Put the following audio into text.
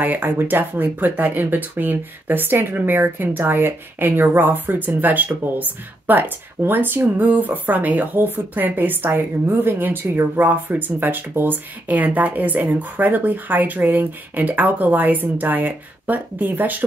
I would definitely put that in between the standard American diet and your raw fruits and vegetables. But once you move from a whole food plant-based diet, you're moving into your raw fruits and vegetables, and that is an incredibly hydrating and alkalizing diet. But the